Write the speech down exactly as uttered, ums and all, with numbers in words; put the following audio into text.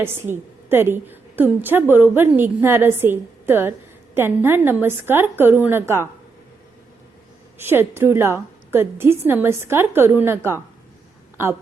असली तरी तुमच्याबरोबर निघणार असेल तर त्यांना नमस्कार करू नका. शत्रूला कधीच नमस्कार करू नका.